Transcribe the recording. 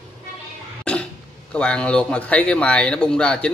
Các bạn luộc mà thấy cái mài nó bung ra là chín.